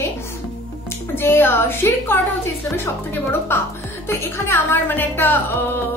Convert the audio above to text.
যে শিরক করাটা হচ্ছে ইসলামের সব থেকে বড় পাপ। তো এখানে আমার মানে একটা